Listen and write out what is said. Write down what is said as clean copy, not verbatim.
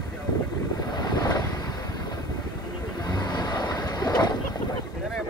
नाही.